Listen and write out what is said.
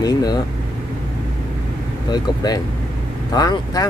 Miếng nữa tới cục đen. Thoáng thoáng.